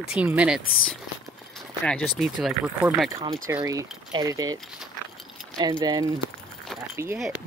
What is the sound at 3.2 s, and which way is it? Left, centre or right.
Speech, right.